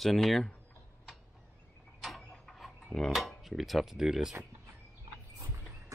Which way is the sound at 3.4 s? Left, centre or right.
Centre.